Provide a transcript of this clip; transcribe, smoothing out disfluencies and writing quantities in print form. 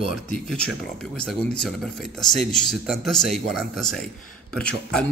Accorti che c'è proprio questa condizione perfetta, 16, 76, 46, perciò.